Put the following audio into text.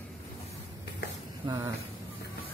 Nah.